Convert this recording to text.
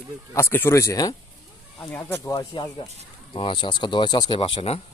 আজকে শুরু হয়েছে? হ্যাঁ, আমি আজকে দোয়াইছি আজকে। ও আচ্ছা, আজকে দোয়াইছে, আজকে বাসে না?